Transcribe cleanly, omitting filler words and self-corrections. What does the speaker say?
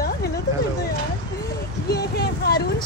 Hello तो कर दो यार। ये है हारून।